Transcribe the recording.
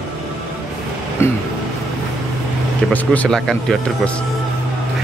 Oke bosku, silakan diorder bos.